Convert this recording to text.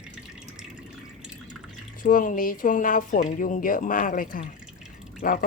ช่วงนี้ช่วงหน้าฝนยุงเยอะมากเลยค่ะ เราก็